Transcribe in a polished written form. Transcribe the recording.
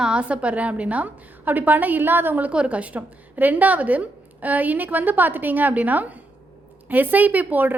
ஆசைப்பட்றேன் அப்படின்னா, அப்படி பணம் இல்லாதவங்களுக்கு ஒரு கஷ்டம். ரெண்டாவது, இன்றைக்கி வந்து பார்த்துட்டிங்க அப்படின்னா எஸ்ஐபி போடுற.